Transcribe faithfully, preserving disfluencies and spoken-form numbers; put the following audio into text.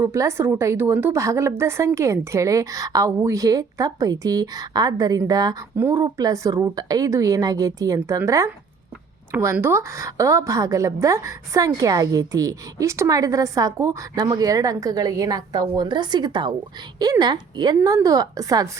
Plus root ಐದು ಒಂದು ಭಾಗಲಬ್ಧ ಸಂಖ್ಯೆ ಅಂಥೇಳಿ ಆ ಊಹೆ ತಪ್ಪೈತಿ. ಆದ್ದರಿಂದ ಮೂರು ಪ್ಲಸ್ ರೂಟ್ ಐದು ಏನಾಗೈತಿ ಅಂತಂದ್ರೆ ಒಂದು ಅಭಾಗಲಬ್ಧ ಸಂಖ್ಯೆ ಆಗೈತಿ. ಇಷ್ಟು ಮಾಡಿದ್ರೆ ಸಾಕು, ನಮಗೆ ಎರಡು ಅಂಕಗಳಿಗೆ ಏನಾಗ್ತಾವು ಅಂದ್ರೆ ಸಿಗ್ತಾವು. ಇನ್ನು ಇನ್ನೊಂದು ಸಾಧಿಸು.